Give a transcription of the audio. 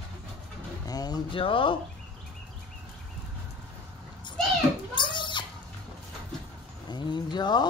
Angel. Angel.